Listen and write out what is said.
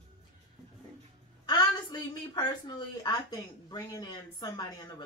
Honestly, me personally, I think bringing in somebody in the